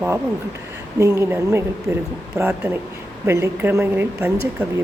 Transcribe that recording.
பாவங்கள் நீங்கி நன்மைகள் பெருகும். பிரார்த்தனை: வெள்ளிக்கிழமைகளில் பஞ்சகவ்ய.